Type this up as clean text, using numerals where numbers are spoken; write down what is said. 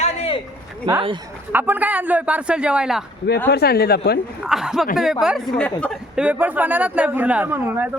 हा? आपण काय आणलोय पार्सल जेवायला? वेफर्स आणलेत आपण. फक्त वेपर्स. वेपर्स पाण्यालाच नाही पुरणार.